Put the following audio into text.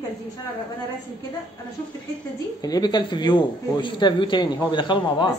دي مش أنا وأنا راسم كده، أنا شفت الحتة دي. ال apical في view وشفتها view تاني، هو بيدخلوا مع بعض.